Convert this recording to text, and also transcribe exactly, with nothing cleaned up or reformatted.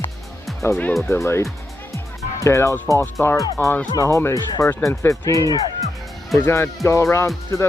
That was a little delayed. Okay, that was false start on Snohomish. First and fifteen. He's gonna go around to the